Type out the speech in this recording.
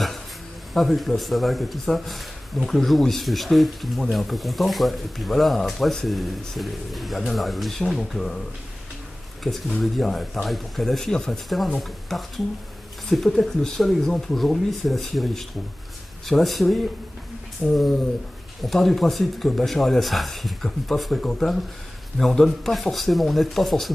Avec la Savac et tout ça. Donc le jour où il se fait jeter, tout le monde est un peu content, quoi. Et puis voilà, après, c'est les gardiens de la Révolution, donc qu'est-ce que vous voulez dire? Pareil pour Kadhafi, enfin, etc. Donc partout, c'est peut-être le seul exemple aujourd'hui, c'est la Syrie, je trouve. Sur la Syrie, on part du principe que Bachar el-Assad, il est quand même pas fréquentable, mais on donne pas forcément, on n'aide pas forcément.